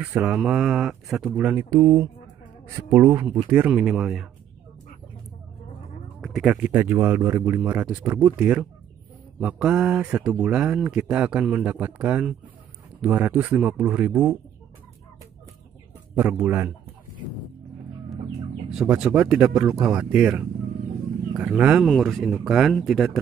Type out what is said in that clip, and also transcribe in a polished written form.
Selama satu bulan itu 10 butir minimalnya. Ketika kita jual 2.500 per butir, maka satu bulan kita akan mendapatkan 250.000 per bulan. Sobat-sobat tidak perlu khawatir, karena mengurus indukan tidak.